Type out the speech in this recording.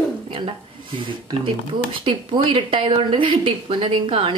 കണ്ട ടിപ്പു ഇരുട്ടായതുകൊണ്ട് ടിപ്പുവിനെ അധികം കാണില്ല.